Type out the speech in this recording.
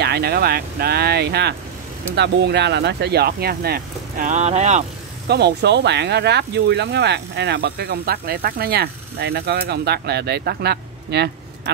Chạy nè các bạn, đây ha, chúng ta buông ra là nó sẽ giọt nha nè, thấy không? Có một số bạn ráp vui lắm các bạn. Đây nè, bật cái công tắc để tắt nó nha. Đây nó có cái công tắc là để tắt nó nha.